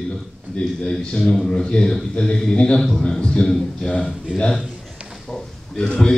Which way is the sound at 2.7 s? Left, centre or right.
Centre.